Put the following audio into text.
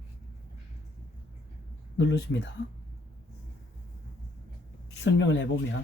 눌러줍니다. 설명을 해보면.